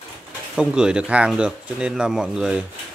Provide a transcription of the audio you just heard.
Không gửi được hàng được, cho nên là mọi người.